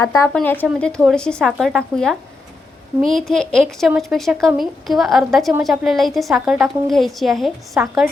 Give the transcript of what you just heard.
आता आपण याच्यामध्ये थोडीशी साखर टाकूया. मी इथे 1 चमचपेक्षा कमी किंवा अर्धा चमच आपल्याला इथे साखर टाकून घ्यायची आहे. साखर.